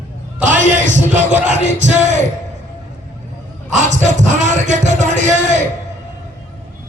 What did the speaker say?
তাই এই সুযোগ ওরা নিচ্ছে। আজকে থানার গেটে দাঁড়িয়ে।